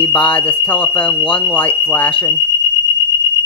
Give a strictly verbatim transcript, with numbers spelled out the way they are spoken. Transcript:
By this telephone one light flashing.